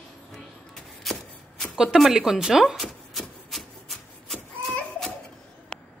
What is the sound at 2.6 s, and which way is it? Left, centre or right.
Speech, centre.